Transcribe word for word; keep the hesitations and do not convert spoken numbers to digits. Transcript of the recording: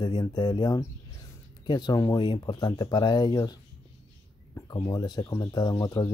De diente de león, que son muy importantes para ellos, como les he comentado en otros.